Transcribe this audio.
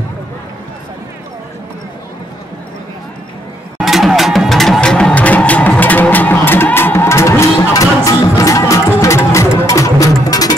Abanti Festival 2024.